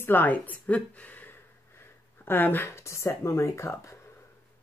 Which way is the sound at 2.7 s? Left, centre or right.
Left.